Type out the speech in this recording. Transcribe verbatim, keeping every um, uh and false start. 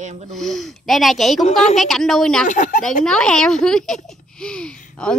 Đây nè, chị cũng có cái cạnh đuôi nè, đừng nói em.